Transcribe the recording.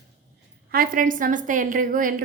Hi friends, ನಮಸ್ತೆ ಎಲ್ರಿಗೂ. ಎಲ್ಲರೂ.